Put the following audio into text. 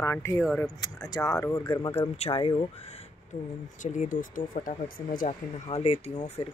परांठे और अचार और गर्मा गर्म चाय हो। तो चलिए दोस्तों, फटाफट से मैं जाके नहा लेती हूँ, फिर।